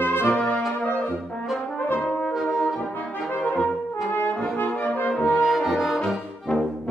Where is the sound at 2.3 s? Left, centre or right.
Centre.